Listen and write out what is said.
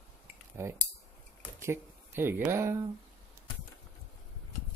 Right. Kick. There you go.